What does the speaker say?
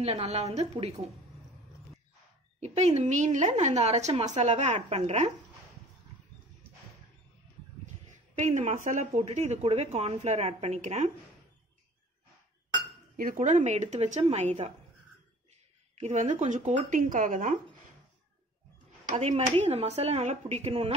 நல்லா வந்து பிடிக்கும். இப்போ இந்த மீனில் நான் இந்த அரைச்ச மசாலாவை ஆட் பண்ணுறேன். இப்போ இந்த மசாலா போட்டுட்டு இது கூடவே கார்ன்ஃப்ளவர் ஆட் பண்ணிக்கிறேன். இது கூட நம்ம எடுத்து வச்ச மைதா, இது வந்து கொஞ்சம் கோட்டிங்காக தான். அதே மாதிரி இந்த மசாலா நல்லா பிடிக்கணும்னா